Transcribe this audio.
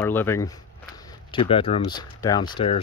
Living, 2 bedrooms downstairs.